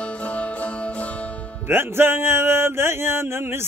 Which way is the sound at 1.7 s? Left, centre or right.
Right.